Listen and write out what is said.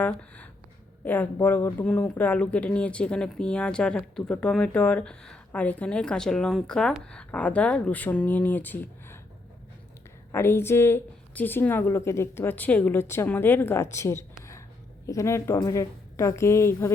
বড় বড় ডুমো ডুমো করে আলু কেটে নিয়েছি। এখানে পেঁয়াজ আর দুটো টমেটোর, আর এখানে কাঁচা লঙ্কা, আদা, রসুন নিয়ে নিয়েছি। আর এই যে চিচিঙ্গাগুলোকে দেখতে পাচ্ছি, এগুলো হচ্ছে আমাদের গাছের। এখানে টমেটোটাকে এইভাবে।